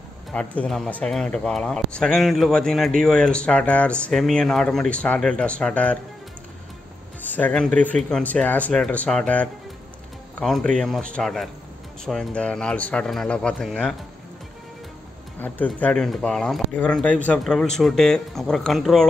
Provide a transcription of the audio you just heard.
அடுத்தது நம்ம second unit பார்க்கலாம். செகண்ட் யூனிட்டில் பார்த்தீங்கன்னா DOL starter, semi and automatic star delta starter, secondary frequency oscillator starter, counter EMF starter. So இந்த நாலு ஸ்டார்டர் நல்லா பார்த்துங்க. அடுத்தது தேர்ட் யூனிட் பார்க்கலாம். Different types of trouble shoot, அப்புறம் கண்ட்ரோல்.